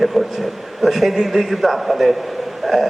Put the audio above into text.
করছে। তো সেই দিক দিয়ে কিন্তু আপনাদের।